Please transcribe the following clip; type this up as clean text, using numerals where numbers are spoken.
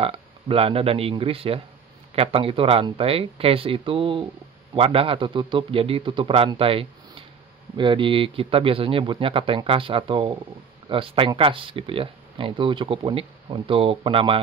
Belanda dan Inggris ya. Keteng itu rantai, case itu wadah atau tutup, jadi tutup rantai. Ya, di kita biasanya nyebutnya ketengkas atau stengkas gitu ya. Nah, itu cukup unik untuk